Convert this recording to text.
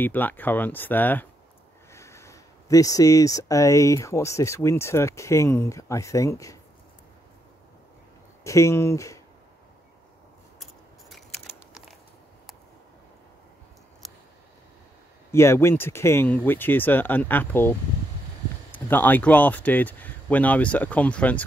Blackcurrants there. This is a, what's this, Winter King, I think. King. Yeah, Winter King, which is an apple that I grafted when I was at a conference.